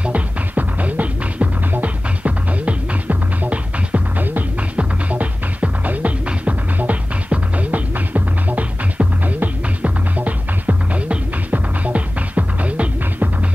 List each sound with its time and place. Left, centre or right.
0.0 s music: right